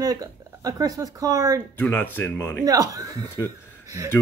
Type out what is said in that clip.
A Christmas card. Do not send money. No. Do